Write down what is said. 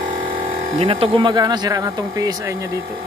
Hindi na to gumagana, sira na tong PSI niya dito.